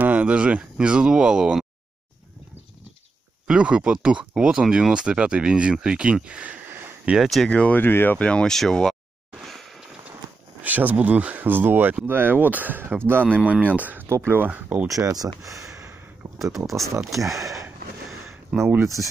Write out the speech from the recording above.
А, даже не задувал его. Плюх и потух. Вот он, 95-й бензин, прикинь. Я тебе говорю, я прям вообще в. Сейчас буду сдувать. Да, и вот в данный момент топливо получается. Вот это вот остатки. На улице.